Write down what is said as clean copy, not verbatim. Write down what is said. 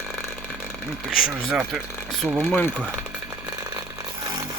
Ну, якщо взяти соломинку.